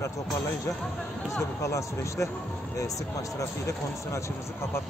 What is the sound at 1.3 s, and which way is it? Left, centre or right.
Speech, left.